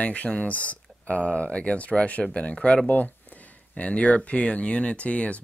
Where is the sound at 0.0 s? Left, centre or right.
Left.